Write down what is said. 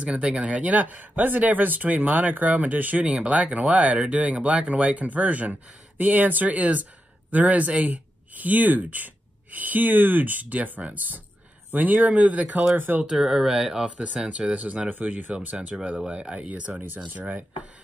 Going to think in their head, you know, what's the difference between monochrome and just shooting in black and white or doing a black and white conversion? The answer is there is a huge, huge difference. When you remove the color filter array off the sensor, this is not a Fujifilm sensor, by the way, i.e. a Sony sensor, right?